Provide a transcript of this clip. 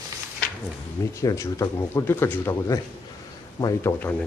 三木屋住宅もこれでっかい住宅でね、前行ったことあんねん。